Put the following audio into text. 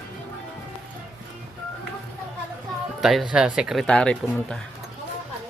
Tayo sa secretary pumunta.